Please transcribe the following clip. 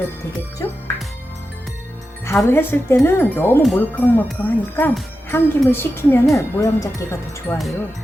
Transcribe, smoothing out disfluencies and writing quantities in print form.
되겠죠? 바로 했을 때는 너무 몰캉몰캉 하니까 한 김을 식히면은 모양 잡기가 더 좋아요.